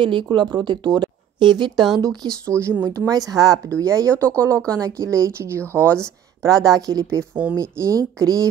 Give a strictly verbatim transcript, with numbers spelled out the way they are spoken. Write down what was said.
Película protetora, evitando que suje muito mais rápido. E aí eu tô colocando aqui leite de rosas para dar aquele perfume incrível.